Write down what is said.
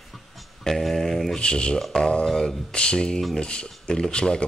And it's just an odd scene. It looks like a